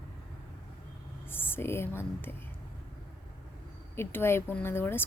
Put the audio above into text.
Same అంతే. ఇటువైపు ఉన్నది కూడా.